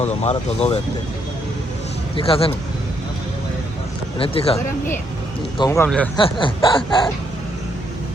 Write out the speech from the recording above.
તો મારે તો જોવે જ તે. તીખા છે ને? નહીં તીખા? ગરમ હે. તો હું કામ લે?